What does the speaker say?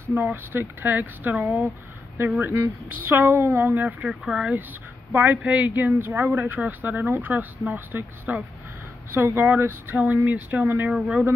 Gnostic text at all. They're written so long after Christ by pagans. Why would I trust that? I don't trust Gnostic stuff. So God is telling me to stay on the narrow road.